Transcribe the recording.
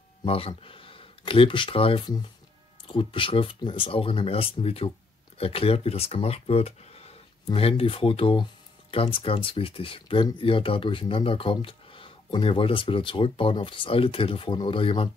machen. Klebestreifen, gut beschriften, ist auch in dem ersten Video erklärt, wie das gemacht wird. Ein Handyfoto, ganz, ganz wichtig. Wenn ihr da durcheinander kommt und ihr wollt das wieder zurückbauen auf das alte Telefon oder jemand